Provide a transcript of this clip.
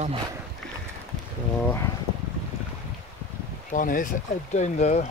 So plan is head down there.